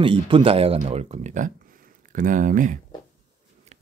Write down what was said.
이쁜 다이아가 나올 겁니다. 그 다음에.